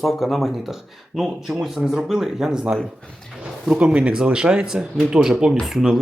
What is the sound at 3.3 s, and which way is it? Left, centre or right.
Speech, centre.